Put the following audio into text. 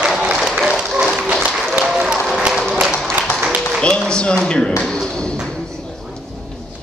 Unsung Hero.